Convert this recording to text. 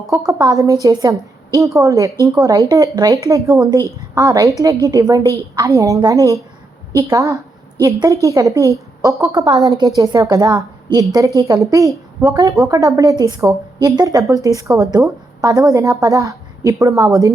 ఒక్కొక్క పాదమే చేసాం, ఇంకో రైట్ లెగ్ ఉంది, ఆ రైట్ లెగ్ ఇటు ఇవ్వండి అని అనగానే ఇక ఇద్దరికీ కలిపి ఒక్కొక్క పాదానికే చేసావు కదా, ఇద్దరికీ కలిపి ఒక డబ్బులే తీసుకో, ఇద్దరు డబ్బులు తీసుకోవద్దు, పద వదిన పద, ఇప్పుడు మా వదిన.